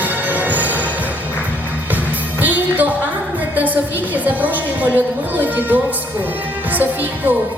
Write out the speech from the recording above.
І до Анни та Софійки запрошуємо Людмилу Дідовську. Софійку.